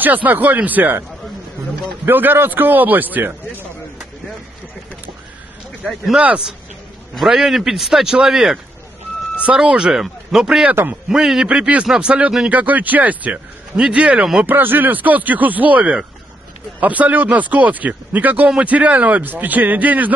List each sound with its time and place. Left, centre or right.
0.0 s speech: right
2.0 s speech: right
6.1 s a man's voice: centre
10.7 s speech: right
11.1 s a man's voice: centre
12.4 s speech: right
14.4 s speech: right